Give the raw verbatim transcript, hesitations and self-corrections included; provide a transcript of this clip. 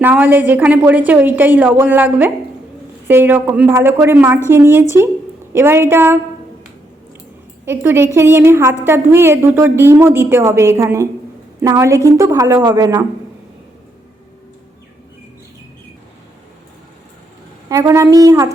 নাহলে যেখানে পড়েছে ওইটাই লবণ লাগবে। সেই রকম ভালো করে মাখিয়ে নিয়েছি। এবার এটা একটু রেখে দিয়ে আমি হাতটা ধুয়ে দুটো ডিমও দিতে হবে এখানে, নাহলে কিন্তু ভালো হবে না। এখন আমি হাত।